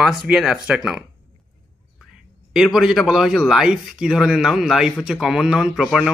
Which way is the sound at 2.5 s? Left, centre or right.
Centre.